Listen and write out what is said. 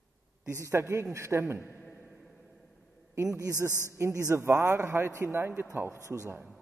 Die sich dagegen stemmen, in diese Wahrheit hineingetaucht zu sein.